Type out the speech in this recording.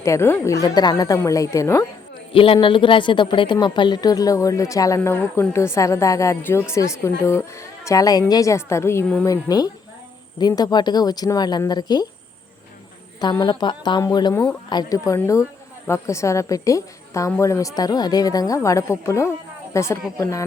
పెట్టారు వీళ్ళిద్దరు అన్నతమ్ముళ్ళు అయితేను. ఇలా నలుగు రాసేటప్పుడైతే మా పల్లెటూరులో వాళ్ళు చాలా నవ్వుకుంటూ సరదాగా జోక్స్ వేసుకుంటూ చాలా ఎంజాయ్ చేస్తారు ఈ మూమెంట్ని. దీంతో పాటుగా వచ్చిన వాళ్ళందరికీ తాంబూలము, అరటిపండు, ఒక్కసొర పెట్టి తాంబూలం ఇస్తారు. అదేవిధంగా వడపప్పులో పెసరపప్పు.